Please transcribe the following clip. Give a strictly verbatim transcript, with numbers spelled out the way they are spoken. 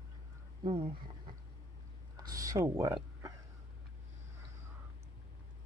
Mm. So wet.